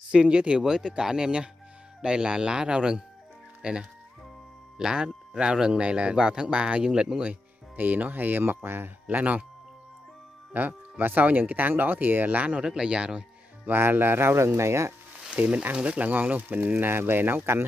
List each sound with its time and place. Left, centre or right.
0.1 s speech: centre
7.7 s speech: right
9.1 s speech: right
10.5 s speech: right
13.7 s speech: right
15.2 s speech: right